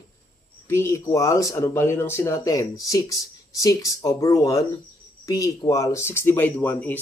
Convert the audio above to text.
P equals, ano value ng C natin? 6. 6 over 1. P equals 6 divided 1 is